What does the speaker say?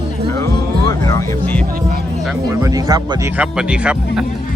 โอ้ยพี่น้อง FC ตั้งสวัสดีครับสวัสดีครับสวัสดีครับ